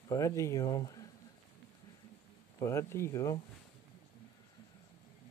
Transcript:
Подъем. Подъем.